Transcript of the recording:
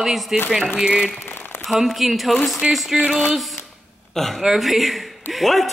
All these different weird pumpkin toaster strudels. What?